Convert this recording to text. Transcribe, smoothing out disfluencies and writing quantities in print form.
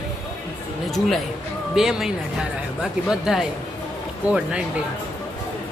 ને જુલાઈ, 2 મહિના સારા છે, બાકી બધા કોવિડ-19.